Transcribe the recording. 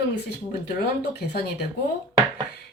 있으신 분들은 또 개선이 되고.